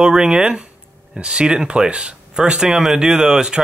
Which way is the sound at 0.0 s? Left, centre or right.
Centre.